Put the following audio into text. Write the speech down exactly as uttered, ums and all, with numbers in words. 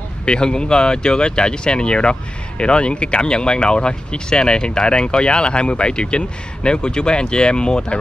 Vì Hưng cũng chưa có chạy chiếc xe này nhiều đâu. Thì đó là những cái cảm nhận ban đầu thôi. Chiếc xe này hiện tại đang có giá là hai mươi bảy triệu chín. Nếu cô chú bác anh chị em mua tại.